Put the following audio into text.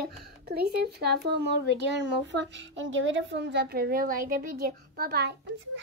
Please subscribe for more video and more fun, and give it a thumbs up if you like the video. Bye bye. I'm so